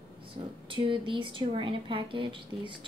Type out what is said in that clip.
So these two are in a package. These